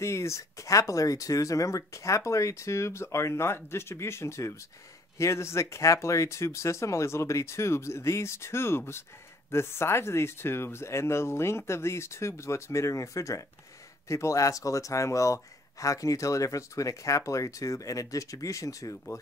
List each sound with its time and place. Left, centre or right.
0.0 s speech: left